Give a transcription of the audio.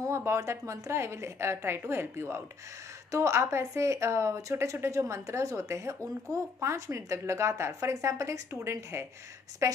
About that mantra, I will try to help you out. तो आप ऐसे छोटे छोटे जो मंत्रास होते हैं उनको 5 मिनट तक लगातार, फॉर एग्जांपल एक स्टूडेंट है, स्पेशली।